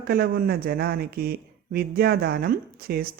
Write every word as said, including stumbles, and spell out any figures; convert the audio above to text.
ఉన్న జనానికి విద్యాదానం చేస్తూ.